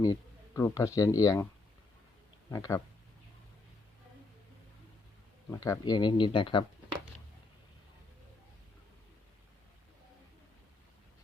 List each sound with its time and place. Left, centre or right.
0.0 s a sound: centre
0.9 s speech: centre
2.5 s speech: centre
5.5 s speech: centre